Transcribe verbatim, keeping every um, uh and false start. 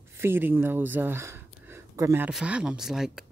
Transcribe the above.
Feeding those uh, grammatophyllums like